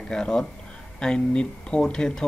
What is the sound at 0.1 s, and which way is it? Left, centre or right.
Speech, centre.